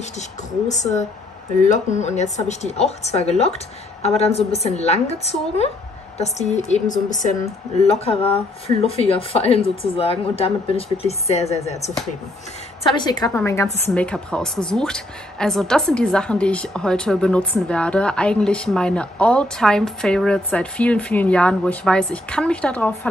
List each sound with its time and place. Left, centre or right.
0.7 s a woman's voice: left
12.9 s a woman's voice: centre